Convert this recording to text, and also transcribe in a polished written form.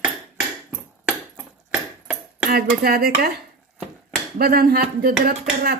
आज बेचारे का बदन हाथ जो दर्द कर रहा।